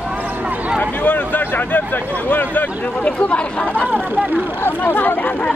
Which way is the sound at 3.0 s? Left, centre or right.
Left.